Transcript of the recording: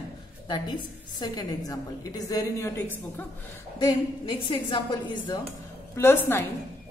That is second example. It is there in your textbook. Huh? Then next example is the plus 9.